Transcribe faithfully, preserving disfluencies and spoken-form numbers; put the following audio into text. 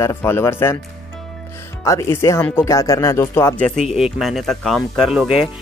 Followers हैं। अब इसे हमको क्या करना है दोस्तों, आप जैसे ही एक महीने तक काम कर लोगे।